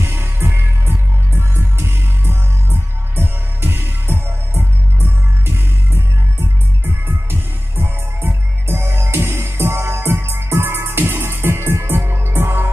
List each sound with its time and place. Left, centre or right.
0.0 s music: right
7.1 s music: right